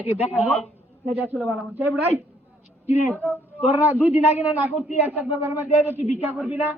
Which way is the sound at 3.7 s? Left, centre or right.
Right.